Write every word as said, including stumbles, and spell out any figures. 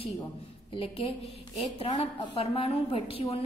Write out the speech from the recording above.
એટલે કે એ ત્રણ પરમાણુ ભઠ્ઠીઓના.